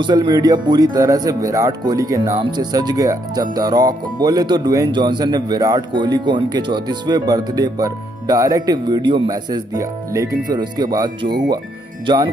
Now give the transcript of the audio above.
Social media पूरी तरह से विराट कोहली के नाम से सज गया जब the rock बोले तो ड्वेन जॉनसन ने विराट कोहली को उनके 34वें बर्थडे पर direct video message दिया। लेकिन फिर उसके बाद जो हुआ जान।